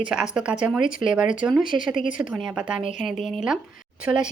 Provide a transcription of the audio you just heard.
কিছু আস্ত কাঁচামরিচ ফ্লেভারের জন্য, সেই সাথে কিছু ধনিয়া পাতা আমি এখানে দিয়ে নিলাম। ছোলা।